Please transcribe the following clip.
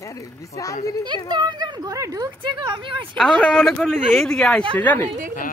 বিশাল জিনিস। একদম যখন ঘরে ঢুকছে গো, আমি আমরা মনে করলি যে এইদিকে আসছে জানিস।